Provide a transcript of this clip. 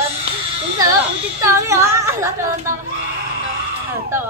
Bây giờ cũng chỉ tao đi hả? Tao.